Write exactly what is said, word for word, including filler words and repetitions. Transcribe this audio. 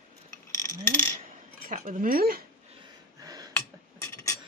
Cat with the moon.